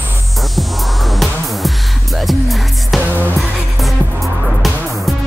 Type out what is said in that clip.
But you're not the light.